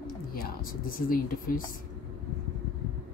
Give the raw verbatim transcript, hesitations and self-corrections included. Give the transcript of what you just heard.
Yeah, so this is the interface.